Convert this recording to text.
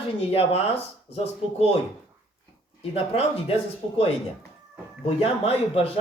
Я вас заспокою. І направді йде заспокоєння. Бо я маю бажання.